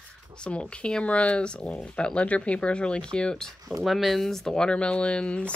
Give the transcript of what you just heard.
Some little cameras. That ledger paper is really cute. The lemons, the watermelons.